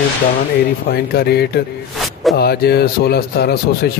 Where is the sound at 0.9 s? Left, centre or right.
Left.